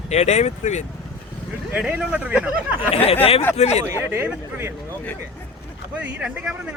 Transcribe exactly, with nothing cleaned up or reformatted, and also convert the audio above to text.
A day with Trivian. ഇടയിലുള്ള ട്രിവിയനോ? A day with Trivian. David Trivian, okay. അപ്പൊ ഈ രണ്ട് ക്യാമറ.